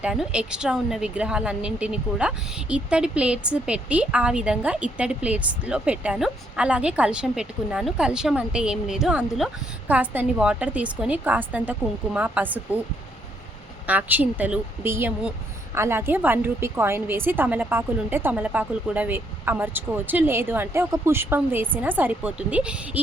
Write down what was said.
పెట్టాను. ఎక్స్ట్రా ఉన్న విగ్రహాలన్నింటినీ కూడా ఇత్తడి ప్లేట్స్ పెట్టి ఆ విధంగా ఇత్తడి ప్లేట్స్లో పెట్టాను. అలాగే కలశం పెట్టుకున్నాను. కలశం అంటే ఏం లేదు, అందులో కాస్తన్ని వాటర్ తీసుకొని కాస్తంత కుంకుమ, పసుపు, అక్షింతలు, బియ్యము, అలాగే 1 రూపీ కాయిన్ వేసి తమలపాకులు ఉంటే తమలపాకులు కూడా అమర్చుకోవచ్చు. లేదు అంటే ఒక పుష్పం వేసినా సరిపోతుంది.